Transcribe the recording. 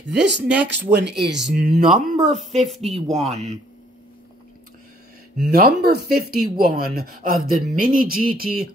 This next one is number 51. Number 51 of the Mini GT.